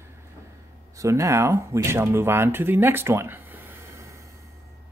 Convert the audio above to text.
So now we shall move on to the next one.